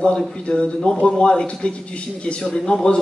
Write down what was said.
Depuis de nombreux mois avec toute l'équipe du film qui est sur des nombreuses.